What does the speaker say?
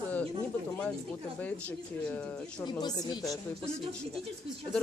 Нібито мають бути бейджики чорного комітету і посвідчення. До